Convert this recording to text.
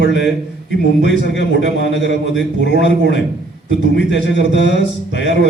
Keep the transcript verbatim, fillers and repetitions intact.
पडलंय की मुंबईसारख्या मोठ्या महानगरामध्ये पुरवणार कोण आहे? तर तुम्ही त्याच्याकरता तयार.